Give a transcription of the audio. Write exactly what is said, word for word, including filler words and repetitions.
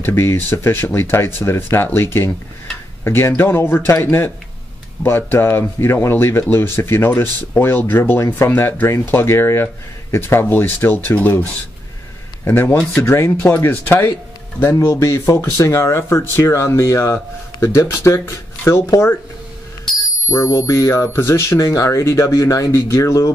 To be sufficiently tight so that it's not leaking. Again, don't over tighten it, but um, you don't want to leave it loose. If you notice oil dribbling from that drain plug area, it's probably still too loose. And then once the drain plug is tight, then we'll be focusing our efforts here on the, uh, the dipstick fill port, where we'll be uh, positioning our eighty W ninety gear lube.